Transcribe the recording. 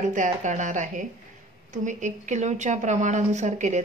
तयार करणार आहे. तुम्ही 1 किलोच्या प्रमाणानुसार केले.